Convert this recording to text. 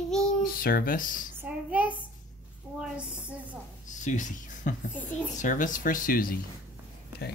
Service. Service for Sizzle. Susie. Service for Susie. Okay.